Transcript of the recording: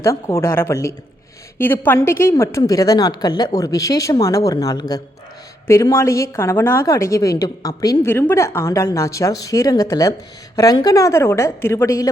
தான் கூடாரவல்லி. இது பண்டிகை மற்றும் விரத நாட்களில் ஒரு விசேஷமான ஒரு நாளுங்க. பெருமாளையே கணவனாக அடைய வேண்டும் அப்படின்னு விரும்பின ஆண்டாள் நாச்சியார் ஸ்ரீரங்கத்தில் ரங்கநாதரோட திருவடியில்